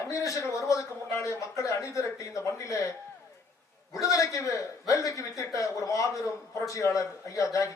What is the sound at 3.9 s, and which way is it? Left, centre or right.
A woman's voice, left.